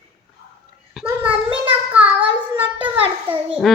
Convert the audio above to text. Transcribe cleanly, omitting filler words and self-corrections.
మా మమ్మీ నాకు కావాల్సినట్టు పడుతుంది.